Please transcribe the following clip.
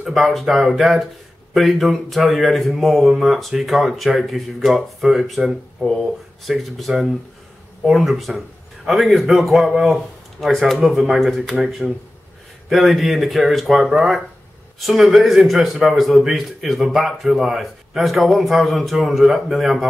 About to die or dead, but it doesn't tell you anything more than that, so you can't check if you've got 30% or 60% or 100%. I think it's built quite well. Like I said, I love the magnetic connection. The LED indicator is quite bright. Something that is interesting about this little beast is the battery life. Now it's got 1200 mAh.